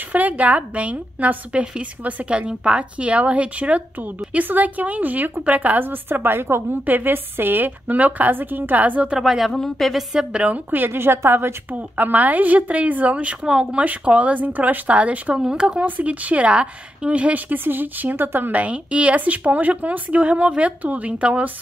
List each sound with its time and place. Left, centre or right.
0.1 s a woman's voice: right
6.9 s a woman's voice: right
9.2 s a woman's voice: centre
10.4 s a woman's voice: right
11.0 s a woman's voice: right
11.7 s a woman's voice: right
15.3 s speech: centre
15.8 s a woman's voice: right
18.5 s a woman's voice: right